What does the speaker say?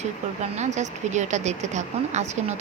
করবেন না, জাস্ট ভিডিওটা দেখতে থাকুন। আজকে নতুন।